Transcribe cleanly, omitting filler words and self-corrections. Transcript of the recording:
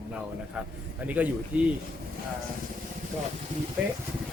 เรานะครับ อันนี้ก็อยู่ที่ เกาะลีเป๊ะ